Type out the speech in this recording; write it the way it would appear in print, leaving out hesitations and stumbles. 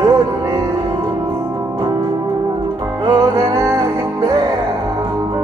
More than I can bear.